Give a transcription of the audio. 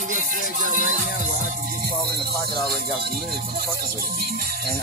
Right now where I can just fall in the pocket. I already got some lyrics. I'm fucking with it. And